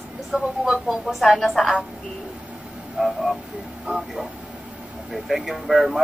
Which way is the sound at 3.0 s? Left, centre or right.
Centre.